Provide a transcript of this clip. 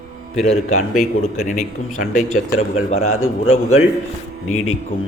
பிறருக்கு அன்பை கொடுக்க நினைக்கும். சண்டை சச்சரவுகள் வராது. உறவுகள் நீடிக்கும்.